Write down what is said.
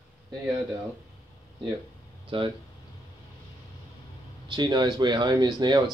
There you are, darling. Yep. So she knows where home is now. It's